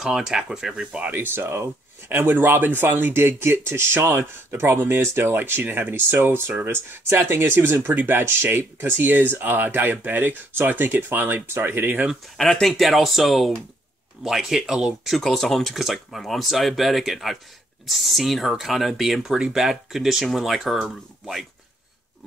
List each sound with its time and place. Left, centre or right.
0.0 s speech: centre
1.1 s speech: right
9.0 s speech: right
12.4 s speech: centre
15.2 s speech: centre